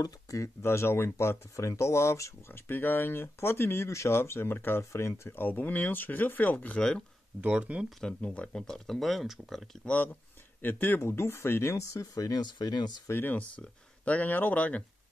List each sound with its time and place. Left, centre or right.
0.0 s speech: left
0.6 s speech: left
5.3 s speech: left
7.4 s speech: right
8.0 s speech: centre
9.8 s speech: left
11.1 s speech: left
13.1 s speech: left
13.4 s speech: left